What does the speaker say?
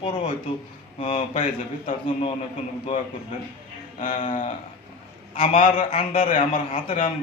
পরও হয়তো পেয়ে যাবে। তার জন্য অনেক অনেক দোয়া করবেন। আমার আন্ডারে, আমার হাতের।